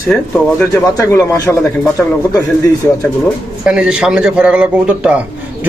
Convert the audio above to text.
তো ওদের যে বাচ্চাগুলো মাশাআল্লাহ দেখেন বাচ্চাগুলো কত হেলদি হয়েছে বাচ্চাগুলো। এখানে যে সামনে যে খয়রা গলা কবুতরটা।